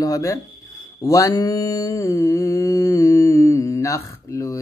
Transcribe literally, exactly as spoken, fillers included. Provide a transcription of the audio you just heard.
হবে ওয়ান নাখলু।